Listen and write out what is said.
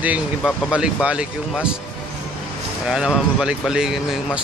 Pabalik-balik yung mask. Kaya naman mabalik-balikin mo yung mask.